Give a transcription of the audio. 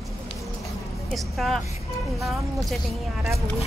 इसका नाम मुझे नहीं आ रहा, भूल।